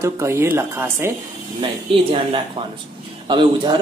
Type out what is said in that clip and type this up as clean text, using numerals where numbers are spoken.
તો કહીએ લખાશે નહીં, એ ધ્યાન રાખવાનું છે. હવે ઉદાહરણ.